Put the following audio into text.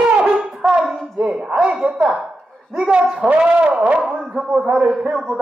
옳다. 이제 알겠다. 네가 저 문수보살을 태우고.